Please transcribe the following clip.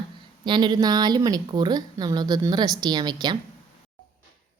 ഞാനൊരു 4 മണിക്കൂർ നമ്മളതൊന്ന് റെസ്റ്റ് ചെയ്യാൻ വെക്കാം.